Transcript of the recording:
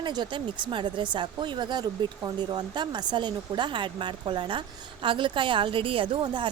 ಜೊತೆ ಮಿಕ್ಸ್ ಮಾಡಿದ್ರೆ ಸಾಕು. ಇವಾಗ ರುಬ್ಬಿಟ್ಕೊಂಡಿರುವಂಥ ಮಸಾಲೆನೂ ಕೂಡ ಆ್ಯಡ್ ಮಾಡ್ಕೊಳ್ಳೋಣ. ಹಾಗಲಕಾಯಿ ಆಲ್ರೆಡಿ ಅದು ಒಂದು.